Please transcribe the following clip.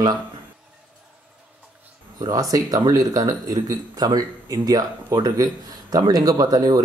ஒரு ஆசை தமிழ் இருக்கான்னு இருக்குது. தமிழ் இந்தியா போட்டிருக்கு. தமிழ் எங்கே பார்த்தாலே ஒரு.